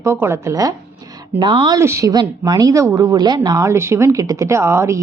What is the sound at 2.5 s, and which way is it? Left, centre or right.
Speech, right.